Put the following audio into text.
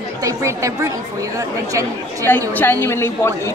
They're rooting for you. They genuinely want you.